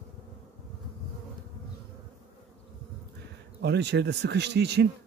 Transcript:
Arı içeride sıkıştığı için.